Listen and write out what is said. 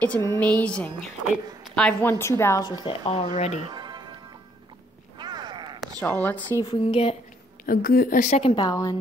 It's amazing. I've won 2 battles with it already. So let's see if we can get a second battle in.